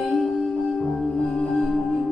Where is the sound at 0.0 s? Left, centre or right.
Centre.